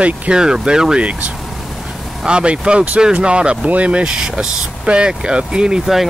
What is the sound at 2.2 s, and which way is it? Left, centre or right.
Speech, centre.